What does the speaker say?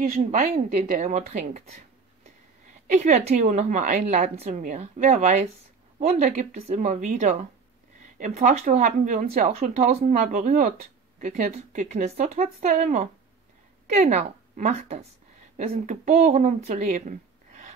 Griechischen Wein, den der immer trinkt. Ich werde Theo noch mal einladen zu mir. Wer weiß, Wunder gibt es immer wieder. Im Fahrstuhl haben wir uns ja auch schon tausendmal berührt. Geknistert hat's da immer. Genau, mach das. Wir sind geboren, um zu leben.